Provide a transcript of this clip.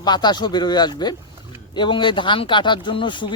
বাতাসও বেরোয় আসবে এবং এই ধান কাটার জন্য সুবিধা।